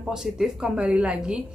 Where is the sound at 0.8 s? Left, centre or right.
Right.